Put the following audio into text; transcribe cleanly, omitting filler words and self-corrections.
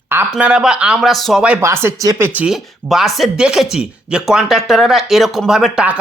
আপনারা বা আমরা সবাই বাসে চেপেছি, বাসে দেখেছি যে কন্ট্রাক্টররা এরকমভাবে টাকা।